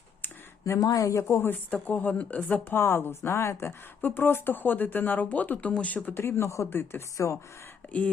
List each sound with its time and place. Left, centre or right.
0.6 s speech: left
6.7 s speech: left
7.2 s speech: left